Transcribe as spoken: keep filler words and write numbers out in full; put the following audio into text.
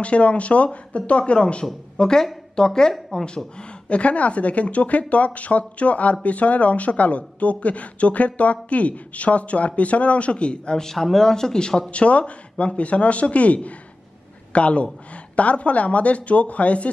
অংশের অংশ? তো ত্বকের অংশ। ওকে, ত্বকের অংশ। এখানে আছে দেখেন, চোখের ত্বক স্বচ্ছ আর পেছনের অংশ কালো। চোখের ত্বক কি স্বচ্ছ আর পেছনের অংশ কি, আর সামনের অংশ কি স্বচ্ছ এবং পেছনের অংশ কি কালো। তার ফলে আমাদের চোখ হয়েছে।